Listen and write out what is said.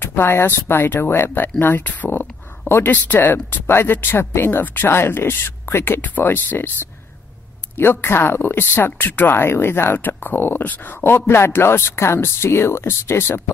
by a spider web at nightfall, or disturbed by the chirping of childish cricket voices. Your cow is sucked dry without a cause, or blood loss comes to you as disappointment.